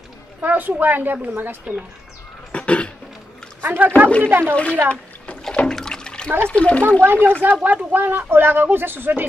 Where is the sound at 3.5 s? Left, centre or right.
Right.